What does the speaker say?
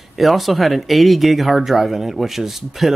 It also had an 80 gig hard drive in it, which is